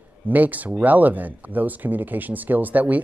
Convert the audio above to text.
Makes relevant those communication skills that we